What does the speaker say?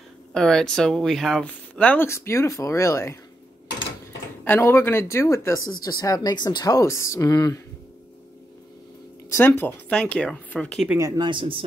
All right, so we have, that looks beautiful, really. And all we're going to do with this is just make some toast. Simple. Thank you for keeping it nice and simple.